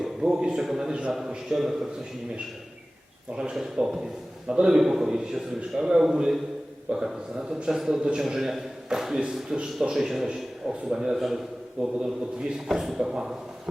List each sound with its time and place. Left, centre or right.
0.0 s a sound: centre
0.6 s a man's voice: centre
0.9 s a man's voice: right
1.5 s a man's voice: centre
3.8 s a man's voice: centre
4.4 s a man's voice: right
4.7 s a man's voice: centre
9.5 s a man's voice: right
12.5 s a man's voice: centre